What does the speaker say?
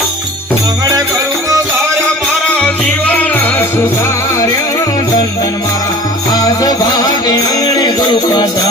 આંગણે ગુરુ પધાર્યા, મારા જીવન સુધાર્યા. ધન ધન મારા આજ ભાગે આંગણે ગુરુ પધાર્યા.